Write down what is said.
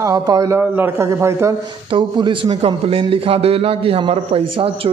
आ पावेला लड़का के भाई तर, तो उ पुलिस में कंप्लेन लिखा देवेला कि हमार पैसा।